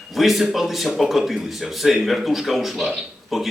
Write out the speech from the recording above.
Висипалися, покотилися, все, і вертушка ушла. Поки